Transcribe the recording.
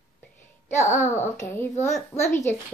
Oh, okay. Let me just.